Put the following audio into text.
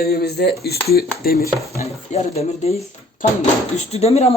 Levyemizde üstü demir. Yani yarı demir değil. Tam değil. Üstü demir ama.